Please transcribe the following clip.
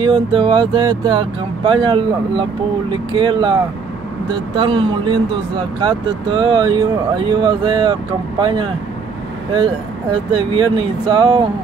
Donde va a ser esta campaña, la publiqué, la de están moliendo zacate, todo, ahí va a ser la campaña este viernes y sábado.